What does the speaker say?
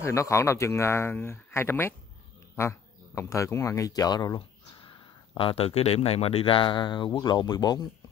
Thì nó khoảng đâu chừng 200 m ha, đồng thời cũng là ngay chợ rồi luôn. Từ cái điểm này mà đi ra quốc lộ 14.